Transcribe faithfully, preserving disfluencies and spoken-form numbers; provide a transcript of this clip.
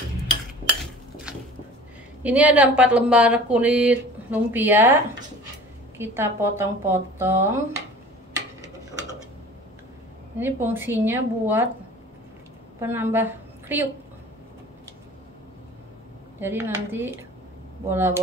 Ini ada empat lembar kulit lumpia. Kita potong-potong. Ini fungsinya buat penambah kriuk. Jadi nanti bola-bola.